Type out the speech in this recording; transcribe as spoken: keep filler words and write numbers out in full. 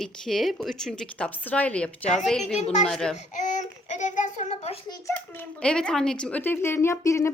İki, bu üçüncü kitap. Sırayla yapacağız Elvin Anne, bir gün bunları. Başla- e, ödevden sonra başlayacak mıyım bunlara? Evet anneciğim, ödevlerini yap, birini.